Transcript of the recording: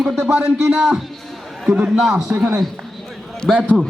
করতে পারেন কিনা, কিন্তু না, সেখানে ব্যর্থ।